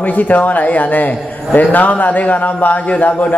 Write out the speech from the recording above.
မိချီထုံးရအေးရနဲ့ တေနောင်သာတေကနော ပါကျူတာဗုဒ္ဓ